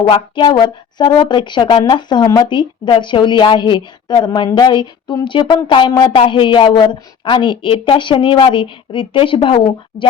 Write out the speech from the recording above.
वाक्यावर सर्व प्रेक्षकांना सहमती दर्शवली आहे. तर मंडळी, तुमचे पण काय मत आहे यावर? आणि येत्या शनिवारी रितेश भाऊ ज्या